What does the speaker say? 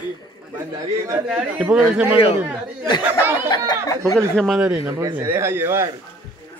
Mandarina. ¿Y por qué le dicen mandarina? ¿Por qué le dicen mandarina? ¿Por qué? Se deja llevar.